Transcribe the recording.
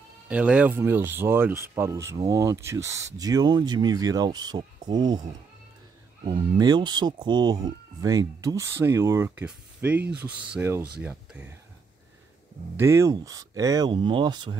Elevo meus olhos para os montes, de onde me virá o socorro? O meu socorro vem do Senhor que fez os céus e a terra. Deus é o nosso